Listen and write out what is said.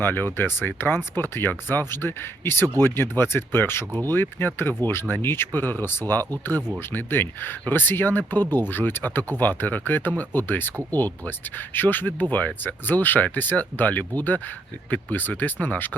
Каналі Одеса і Транспорт, як завжди. І сьогодні, 21 липня, тривожна ніч переросла у тривожний день. Росіяни продовжують атакувати ракетами Одеську область. Що ж відбувається? Залишайтеся, далі буде. Підписуйтесь на наш канал.